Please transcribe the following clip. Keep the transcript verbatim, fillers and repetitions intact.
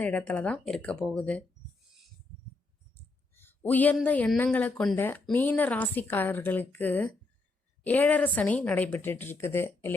இடத்துல தான் இருக்க போகுது. உயர்ந்த எண்ணங்களை கொண்ட மீன ராசிக்காரர்களுக்கு ஏழரை சனி நடைபெற்றுட்டு இருக்குது.